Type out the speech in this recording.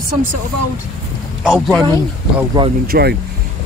Some sort of old Roman drain.